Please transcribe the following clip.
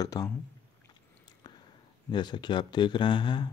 करता हूँ। जैसा कि आप देख रहे हैं।